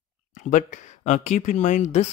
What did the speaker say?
But keep in mind, this